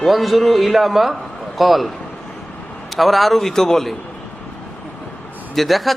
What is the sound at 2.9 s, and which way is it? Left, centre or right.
A man's voice, centre.